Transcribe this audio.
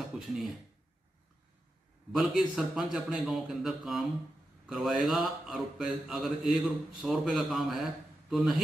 कुछ नहीं है, बल्कि सरपंच अपने गांव के अंदर काम करवाएगा और अगर 100 रुपये का काम है तो नहीं।